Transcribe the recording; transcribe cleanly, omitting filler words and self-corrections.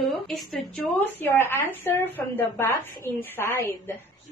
Is to choose your answer from the box inside.